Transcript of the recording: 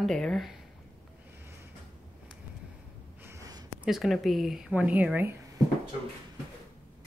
There. There's gonna be one here, right? Two.